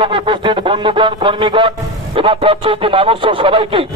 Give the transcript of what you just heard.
উপস্থিত বন্ধুগণ, কর্মীগণ এবং পথ চলতি মানুষ সবাইকে।